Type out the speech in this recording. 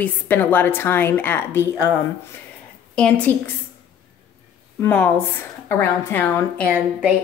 We spent a lot of time at the antiques malls around town, and they